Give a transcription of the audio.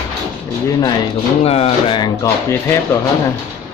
Ở dưới này cũng ràng cột dây thép rồi hết ha.